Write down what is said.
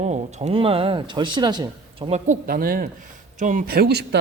정말 절실하신, 정말 꼭 나는 좀 배우고 싶다.